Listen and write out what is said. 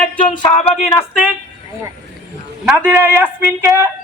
একজন শাহবাগী নাস্তিক নাদিরা ইয়াসমিনকে।